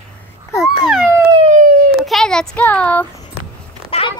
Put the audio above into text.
Okay, let's go. Bye.